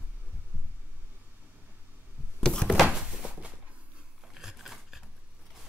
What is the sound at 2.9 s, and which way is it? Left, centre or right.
Thunk, centre.